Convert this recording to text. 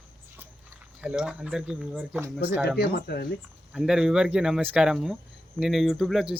Hello, అందరికీ వ్యూవర్కి నమస్కారం. మాట్లాడండి. అందరి వ్యూవర్కి నమస్కారము. నేను యూట్యూబ్లో చూసి.